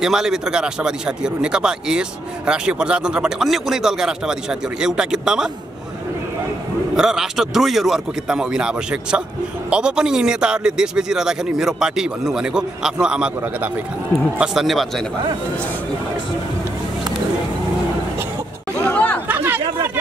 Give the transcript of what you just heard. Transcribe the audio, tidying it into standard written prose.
एमाले भित्रका राष्ट्रवादी साथीहरू, नेकपा एस, राष्ट्रिय प्रजातन्त्र पार्टी, अन्य कुनै दलका राष्ट्रवादी साथीहरू एउटा कितामा र राष्ट्रद्रोहीहरू अर्को कितामा उभिन आवश्यक छ। अब पनि यी नेताहरूले देश बेचिरहँदाखेरि मेरो पार्टी भन्नु भनेको आफ्नो आमाको रगत आफै खानु। हस्, धन्यवाद। जय नेपाल।